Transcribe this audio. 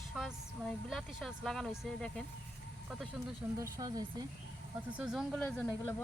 Sauce মানে বিলাতি sauce লাগানো হয়েছে, দেখেন কত সুন্দর সুন্দর সস হয়েছে, অথচ জঙ্গলের জন্য এগুলো।